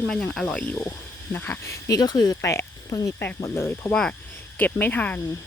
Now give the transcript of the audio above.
มันยังอร่อยอยู่นะคะ นี่ก็คือแตกพวกนี้แตกหมดเลย เพราะว่าเก็บไม่ทัน